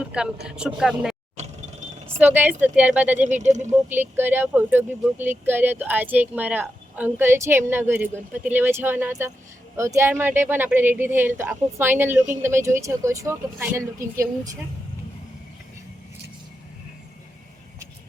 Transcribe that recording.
શુભકામના. So guys, તો ત્યારબાદ આજે વિડીયો બી બહુ ક્લિક કર્યા, ફોટો બી બહુ ક્લિક કર્યા. તો આજે એક મારા અંકલ છે, એમના ઘરે ગણપતિ લેવા જવાના હતા, તો ત્યાર માટે પણ આપણે રેડી થયેલ. તો આખું ફાઇનલ લુકિંગ તમે જોઈ શકો છો કે ફાઇનલ લુકિંગ કેવું છે.